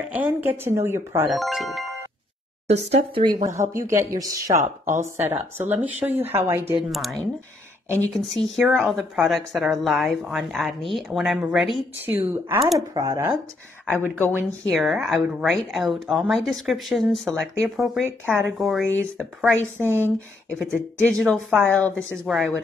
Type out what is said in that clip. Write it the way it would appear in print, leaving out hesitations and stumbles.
And get to know your product too. So step 3 will help you get your shop all set up. So let me show you how I did mine. And you can see here are all the products that are live on Addney. When I'm ready to add a product, I would go in here, I would write out all my descriptions, select the appropriate categories, the pricing. If it's a digital file, this is where I would